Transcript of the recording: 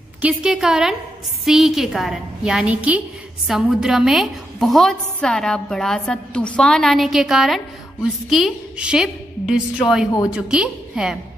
किसके कारण? सी के कारण, यानी कि समुद्र में बहुत सारा बड़ा सा तूफान आने के कारण उसकी शिप डिस्ट्रॉय हो चुकी है।